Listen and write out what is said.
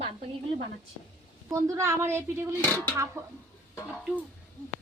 বাদ বাকিগুলো বানাচ্ছি। বন্ধুরা, আমার এই পিঠেগুলো একটু।